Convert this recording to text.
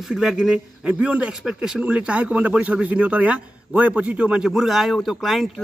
Feedback दिने, beyond the expectation, उनले चाहेको भन्दा बढी सर्भिस दिने हो। तर यहाँ गएपछि त्यो मान्छे मुर्गा आयो, त्यो क्लाइन्ट।